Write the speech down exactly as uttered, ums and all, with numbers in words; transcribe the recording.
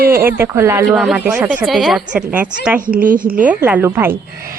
এ দেখো লালু আমাদের সাথে সাথে যাচ্ছে, লেজটা হিলিয়ে হিলিয়ে লালু ভাই।